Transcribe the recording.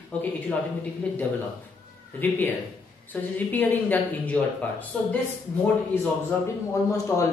Okay, it will automatically develop, repair. So it is repairing that injured part. So this mode is observed in almost all